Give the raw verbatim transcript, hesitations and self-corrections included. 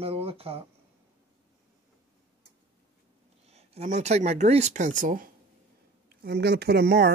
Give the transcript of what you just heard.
Middle of the cup. And I'm gonna take my grease pencil and I'm gonna put a mark.